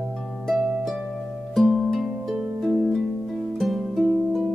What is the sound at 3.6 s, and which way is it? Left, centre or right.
Music, centre.